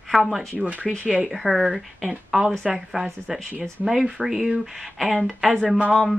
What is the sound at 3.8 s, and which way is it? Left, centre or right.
Speech, centre.